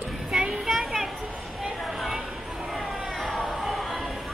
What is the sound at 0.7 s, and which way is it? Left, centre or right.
Children playing, centre.